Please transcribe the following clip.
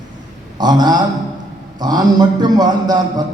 ஆனால் தான் மட்டும் வாழ்ந்தால்.